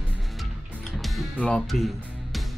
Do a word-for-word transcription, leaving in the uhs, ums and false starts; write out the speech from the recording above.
Lobby.